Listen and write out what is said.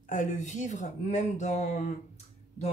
À le vivre, même dans